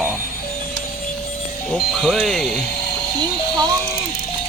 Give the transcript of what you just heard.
โอเค คิงคอง